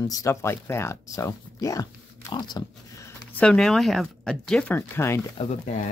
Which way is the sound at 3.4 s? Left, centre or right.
Centre.